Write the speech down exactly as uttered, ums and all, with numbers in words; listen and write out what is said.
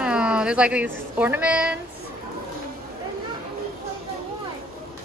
Oh, there's like these ornaments.